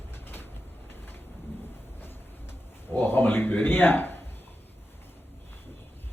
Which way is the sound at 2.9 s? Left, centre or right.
Left.